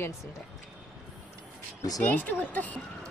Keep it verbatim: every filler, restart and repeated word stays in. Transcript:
ఉంటాయి. టేస్ట్ గుర్తొస్తుంది.